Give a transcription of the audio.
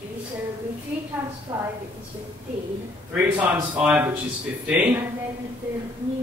So it'll be 3 times 5, which is 15. 3 times 5, which is 15. And then the new